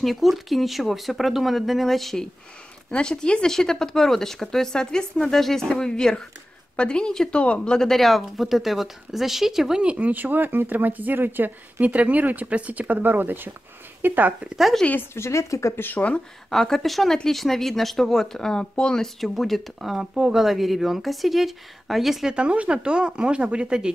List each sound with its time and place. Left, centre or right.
0.0 s speech: centre
2.9 s speech: centre
9.8 s speech: right
14.8 s speech: centre
15.1 s a woman's voice: left
15.8 s speech: left
16.4 s speech: centre
19.1 s speech: centre
22.3 s speech: centre